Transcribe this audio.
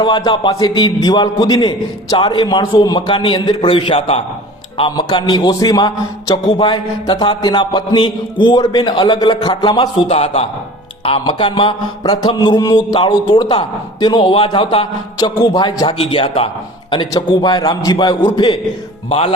દરવાજા પાસેથી દિવાલ કૂદીને ચારેય માણસો મકાનની અંદર પ્રવેશ્યા હતા. આ મકાનની ઓસરીમાં ચકુભાઈ તથા તેના પત્ની કુંવરબેન અલગ અલગ ખાટલામાં સૂતા હતા. આ મકાનમાં પ્રથમ રૂમનું તાળું તોડતા તેનો અવાજ આવતા ચકુભાઈ જાગી ગયા હતા અને ચકુભાઈ રામજીભાઈ ઉર્ફે બાલા.